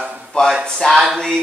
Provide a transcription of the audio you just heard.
But sadly,